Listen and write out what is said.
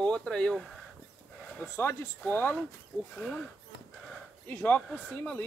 Outra eu só descolo o fundo e jogo por cima ali.